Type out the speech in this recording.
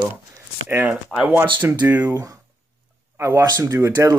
And I watched him do a deadlift.